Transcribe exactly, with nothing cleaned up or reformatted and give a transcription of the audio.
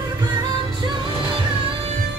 밤처럼.